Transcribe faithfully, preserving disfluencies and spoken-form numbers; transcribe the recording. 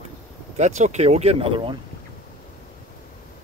That's okay. We'll get another one.